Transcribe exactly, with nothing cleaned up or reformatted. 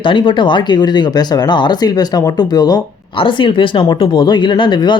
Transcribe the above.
தனிப்பட்ட வாழ்க்கை குறித்து இங்கே பேச வேணாம், அரசியல் பேசினா மட்டும் போதும், அரசியல் பேசினா மட்டும் போதும், இல்லைன்னா இந்த விவாதம்.